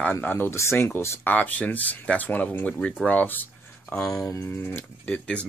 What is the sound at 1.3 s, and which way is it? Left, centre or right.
Speech, left.